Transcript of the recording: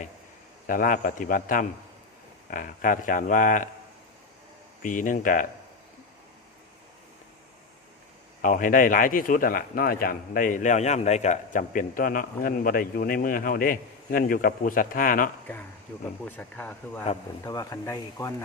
ศาลาปฏิบัติธรรม คาดการณ์ว่าปีหนึ่งก็เอาให้ได้หลายที่สุดนั่นล่ะเนาะอาจารย์ ได้แล้วยามใดก็จำเป็นตั๊วเนาะ เงินบ่ได้อยู่ในมือเฮาเด้ เงินอยู่กับผู้ศรัทธาเนาะ จ้า อยู่กับผู้ศรัทธาคือว่า ครับผม แต่ว่าคันได้ก่อน